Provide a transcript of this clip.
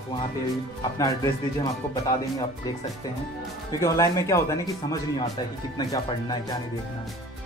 वहाँ पे अपना एड्रेस दीजिए, हम आपको बता देंगे, आप देख सकते हैं। क्योंकि ऑनलाइन में क्या होता है ना कि समझ नहीं आता है कि कितना क्या पढ़ना है, क्या नहीं देखना है।